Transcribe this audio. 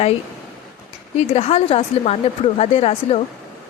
ఈ గ్రహాలు రాశులు మారినప్పుడు అదే రాశిలో.